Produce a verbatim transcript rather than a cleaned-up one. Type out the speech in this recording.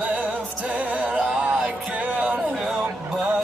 Left and I can't help but.